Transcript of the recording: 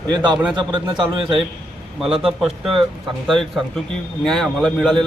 हे दाबण्याचा प्रयत्न चालू आहे साहेब. मला तर स्पष्ट सांगतो की न्याय आम्हाला मिळालेला.